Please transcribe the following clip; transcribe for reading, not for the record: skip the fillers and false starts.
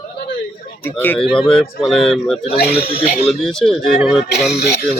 এইভাবে মানে তৃণমূল নেত্রীকে বলে দিয়েছে যে এইভাবে প্রধানদেরকে।